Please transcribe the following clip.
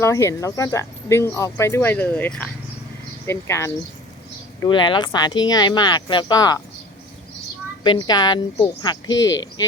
เราเห็นเราก็จะดึงออกไปด้วยเลยค่ะ เป็นการ ดูแลรักษาที่ง่ายมาก แล้วก็ เป็นการปลูกผักที่